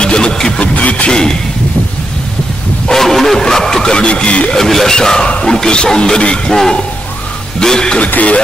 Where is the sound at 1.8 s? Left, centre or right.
Left.